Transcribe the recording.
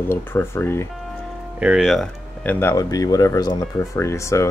Little periphery area, and that would be whatever's on the periphery. So